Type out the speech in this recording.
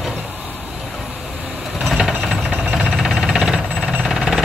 (no speech)